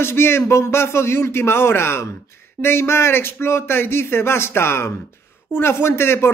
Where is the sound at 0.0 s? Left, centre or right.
Left.